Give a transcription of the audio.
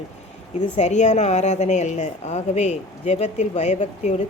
இது சரியான ஆராதனை அல்ல. ஆகவே ஜெபத்தில் பயபக்தியோடு.